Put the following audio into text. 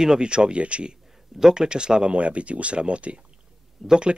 Sinovi čovječi, dokle će slava moja biti u sramoti? Dokle